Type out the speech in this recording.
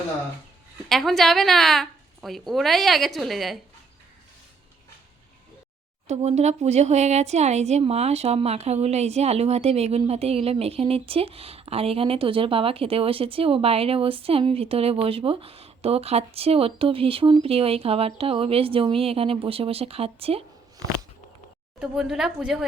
এখন যাবে না, ওই ওরাই আগে চলে যায়। তো বন্ধুরা পুজো হয়ে গেছে, আর এই যে মা সব মাখাগুলো এই যে আলু ভাতে বেগুন ভাতে এগুলো মেখে নিচ্ছে। আর এখানে তোজোর বাবা খেতে বসেছে, ও বাইরে বসছে, আমি ভিতরে বসবো। তো ও খাচ্ছে, ওর তো ভীষণ প্রিয় এই খাবারটা, ও বেশ জমিয়ে এখানে বসে বসে খাচ্ছে। তো বন্ধুরা পুজো হয়ে